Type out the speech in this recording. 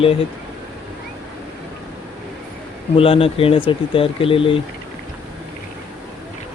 आहेत. मुलांना खेळण्यासाठी तयार केलेले.